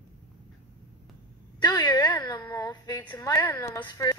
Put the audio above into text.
Do your animal feet to my animals first.